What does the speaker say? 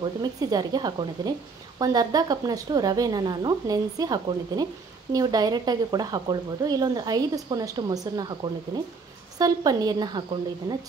Mixie ಜಾರಿಗೆ ಹಾಕ್ಕೊಂಡಿದ್ದೀನಿ. ಒಂದು ಅರ್ಧ ಕಪ್ನಷ್ಟು ರವೆನ ನಾನು ನೆನೆಸಿ ಹಾಕ್ಕೊಂಡಿದ್ದೀನಿ. ನೀವು ಡೈರೆಕ್ಟಾಗಿ ಕೂಡ ಹಾಕ್ಕೊಳ್ಬೋದು. ಇಲ್ಲೊಂದು 5 ಸ್ಪೂನಷ್ಟು ಮೊಸರನ್ನ ಹಾಕ್ಕೊಂಡಿದ್ದೀನಿ. ಸ್ವಲ್ಪ ನೀರನ್ನ ಹಾಕ್ಕೊಂಡು ಇದನ್ನು.